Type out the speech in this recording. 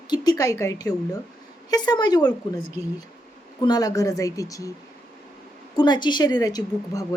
किती काय काय ठेवलं, हे समाज ओळखूनच घेईल. कुणाला गरज आहे त्याची, कुणाची शरीराची भूक भागवायची.